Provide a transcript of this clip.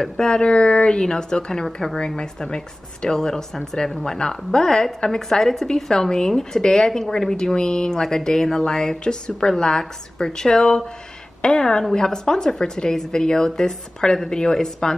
Better, you know, still kind of recovering. My stomach's still a little sensitive and whatnot, but I'm excited to be filming. Today, I think we're gonna be doing like a day in the life, just super lax, super chill. And we have a sponsor for today's video. This part of the video is sponsored.